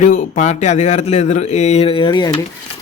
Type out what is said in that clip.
ഒരു പാർട്ടി അധികാരത്തിൽ ഏറിയാൽ.